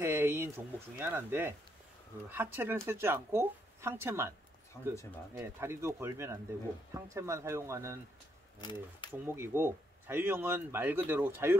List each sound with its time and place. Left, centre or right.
0.0 s a sound: centre
0.9 s speech: centre
4.7 s speech: centre
5.3 s speech: centre
8.5 s speech: centre
9.2 s speech: centre